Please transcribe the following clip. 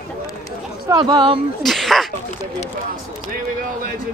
Bum. Here we go, ladies.